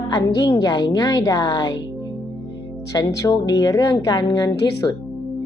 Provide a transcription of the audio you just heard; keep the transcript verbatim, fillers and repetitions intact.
อันยิ่งใหญ่ง่ายดาย ฉันโชคดีเรื่องการเงินที่สุด